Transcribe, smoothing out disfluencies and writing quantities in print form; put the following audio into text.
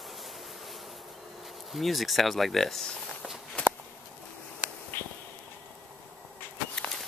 Music sounds like this.